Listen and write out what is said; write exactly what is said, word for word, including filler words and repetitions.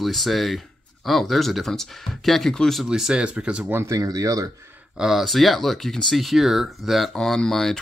Say, oh, there's a difference. Can't conclusively say it's because of one thing or the other. Uh, so yeah, look, you can see here that on my